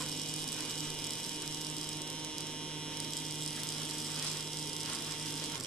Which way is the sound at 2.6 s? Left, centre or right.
Centre.